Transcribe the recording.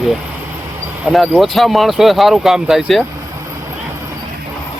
છે અને આજ ઓછા માણસોએ સારું કામ થાય છે.